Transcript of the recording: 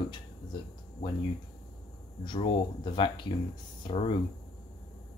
That when you draw the vacuum through.